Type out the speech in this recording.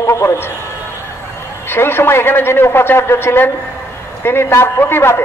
করেছে। সেই সময় এখানে যিনি উপাচার্য ছিলেন তিনি তার প্রতিবাদে।